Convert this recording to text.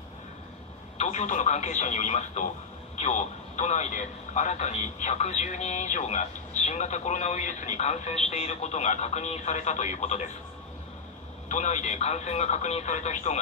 東京都の関係者によりますと、今日都内で新たに110人以上が新型コロナウイルスに感染していることが確認されたということです。都内で感染が確認された人が。